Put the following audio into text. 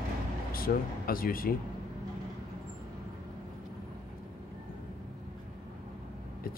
So as you see, it